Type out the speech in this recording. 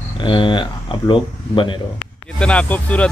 आप लोग बने रहो। कितना खूबसूरत।